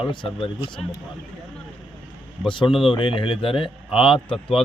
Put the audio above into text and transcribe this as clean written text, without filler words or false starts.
ಸರ್ವರಿಗೂ ಸಮಪಾಲು. ಬಸವಣ್ಣನವರು ಏನು ಹೇಳಿದ್ದಾರೆ ಆ ತತ್ವ.